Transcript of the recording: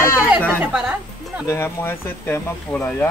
Separar. Dejemos ese tema por allá.